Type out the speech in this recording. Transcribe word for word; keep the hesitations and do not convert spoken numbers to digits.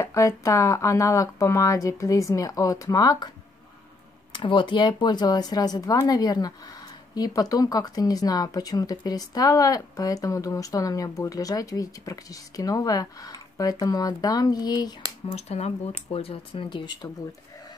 Это аналог помады Please Me от MAC. Вот, я ей пользовалась раза два, наверное. И потом как-то, не знаю, почему-то перестала. Поэтому думаю, что она у меня будет лежать. Видите, практически новая. Поэтому отдам ей. Может, она будет пользоваться. Надеюсь, что будет.